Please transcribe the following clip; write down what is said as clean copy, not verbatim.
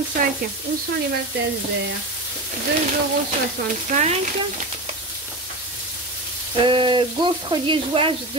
Où sont les Maltesers? 2,65 €. Gaufre liégeoise.